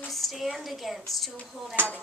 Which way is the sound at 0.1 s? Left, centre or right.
Centre.